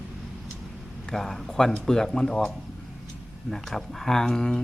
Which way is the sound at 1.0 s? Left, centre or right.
Centre.